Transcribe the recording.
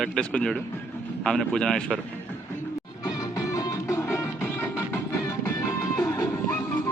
ఎక్కడ వేసుకుని చూడు, ఆమె పూజ నాగేశ్వర్.